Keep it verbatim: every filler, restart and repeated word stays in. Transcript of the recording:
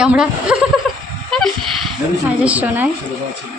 আমরা। আর যে শোনাই।